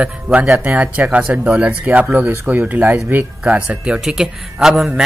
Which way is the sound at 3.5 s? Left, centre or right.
Centre.